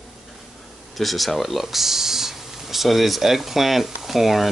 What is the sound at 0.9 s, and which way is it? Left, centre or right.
Speech, centre.